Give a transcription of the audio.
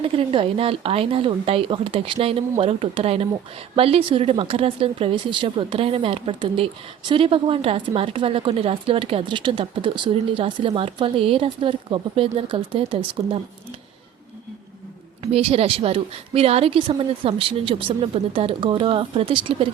రెండు ఆయనాలు ఉంటాయి. ఒకటి దక్షిణాయనము, మరొకటి ఉత్తరాయణము. మళ్ళీ సూర్యుడు మకర రాశిలోకి ప్రవేశించినప్పుడు ఉత్తరాయణం ఏర్పడుతుంది. సూర్యభగవాన్ రాశి మారటం వల్ల కొన్ని రాశుల వారికి అదృష్టం తప్పదు. సూర్యుని రాశిలో మార్పు వల్ల ఏ రాశుల వారికి గొప్ప ప్రయోజనాలు కలుగుతాయో తెలుసుకుందాం. మేషరాశి వారు, మీరు ఆరోగ్య సంబంధిత సమస్యల నుంచి ఉపశమనం పొందుతారు. గౌరవ ప్రతిష్టలు పెరిగే.